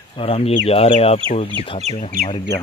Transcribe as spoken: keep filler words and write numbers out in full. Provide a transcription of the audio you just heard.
और हम ये जा रहे हैं, आपको दिखाते हैं हमारे जहाज।